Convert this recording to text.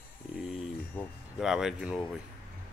E vou gravar ele de novo aí.